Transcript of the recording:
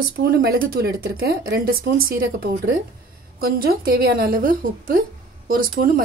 Spoon மிளகுத்தூள் எடுத்திருக்கேன், 2 spoon சீரக பவுட்ரு, கொஞ்சம் தேவையான அளவு உப்பு, 1 ஸ்பூனு.